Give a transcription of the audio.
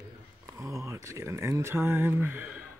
Oh, let's get an end time.